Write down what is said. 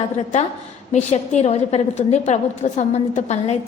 జాగ్రత్త. మీ శక్తి ఈ రోజు పెరుగుతుంది. ప్రభుత్వ సంబంధిత పనులైతే.